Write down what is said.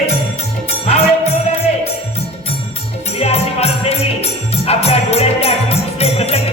मावळे पडू लागले. सूर्याजी मालुसरेंनी आपल्या डोळ्यातले अश्रू पुसले. प्रसंगी.